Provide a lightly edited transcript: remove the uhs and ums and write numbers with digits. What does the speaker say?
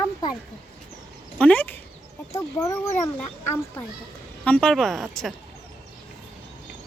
আম পারবো। অনেক এত বড় বড় আমরা আম পারবো। আম পারবা? আচ্ছা।